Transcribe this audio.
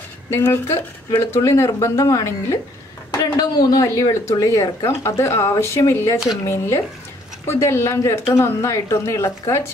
നിങ്ങൾക്ക് വെളുത്തുള്ളി നിർബന്ധമാണെങ്കിൽ രണ്ടോ മൂന്നോ അല്ലി വെളുത്തുള്ളി ചേർക്കാം, അത് ആവശ്യമില്ല ചെമ്മീനിൽ. അപ്പോൾ ഇതെല്ലാം ചേർത്ത് നന്നായിട്ടൊന്ന് ഇളക്കുക.